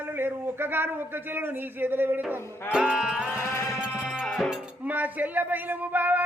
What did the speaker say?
లేరు, ఒక్కగాను ఒక్క చెల్లెలు నీ చేతిలో పెడతాను. మా చెల్లె బయలము బావా.